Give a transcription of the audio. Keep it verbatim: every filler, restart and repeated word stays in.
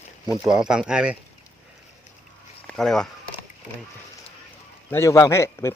หมุนตัวมาฟังอ้ายไป ก็เลยวะ น่าอยู่ฟังเพ่ไป